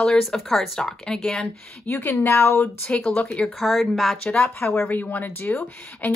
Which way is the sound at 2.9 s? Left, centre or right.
Left.